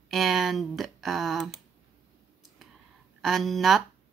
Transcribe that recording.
And not.